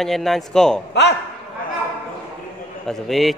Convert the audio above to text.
And 9 score. បាទ បាទសវី។